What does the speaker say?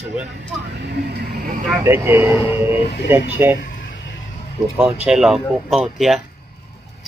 Để chị trên xe của con xe lò của con thia.